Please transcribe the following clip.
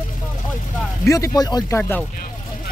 Beautiful old car daw.